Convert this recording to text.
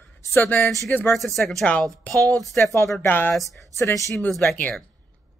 So then she gives birth to the second child. Paul's stepfather dies, so then she moves back in.